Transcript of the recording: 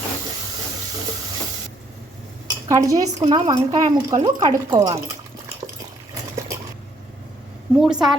Cut చేసుకున్న వంకాయ ముక్కలు కడుక్కోవాలి. 3 సార్లు.